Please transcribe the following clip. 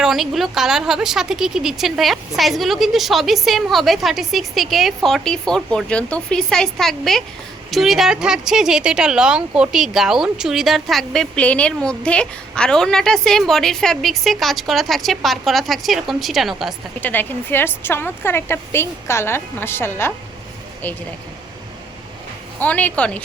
অনেকগুলো কালার হবে। সাথে কি কি দিচ্ছেন ভাইয়া? সাইজগুলো কিন্তু সবই সেম হবে, 36 থেকে 44 পর্যন্ত ফ্রি সাইজ থাকবে। চুড়িদার থাকছে, যেহেতু এটা লং কোটি গাউন, চুড়িদার থাকবে প্লেনের মধ্যে। আর ওড়নাটা সেম বডির ফ্যাব্রিক্সে কাজ করা থাকছে, পার করা থাকছে, এরকম ছিটানো কাজ থাকছে। এটা দেখেন ভিউয়ার্স, চমৎকার একটা পিঙ্ক কালার, মাশাআল্লাহ। এই যে দেখেন, অনেক অনেক।